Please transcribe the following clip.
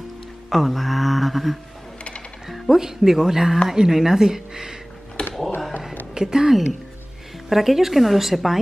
Hola. Uy, digo hola y no hay nadie. Hola. ¿Qué tal? Para aquellos que no lo sepáis,